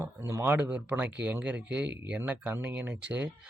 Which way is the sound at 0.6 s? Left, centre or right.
Centre.